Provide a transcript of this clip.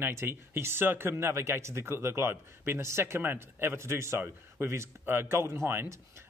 1880, he circumnavigated the globe, being the second man ever to do so with his Golden Hind.